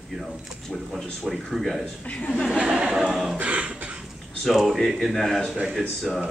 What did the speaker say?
you know, with a bunch of sweaty crew guys. So in that aspect, it's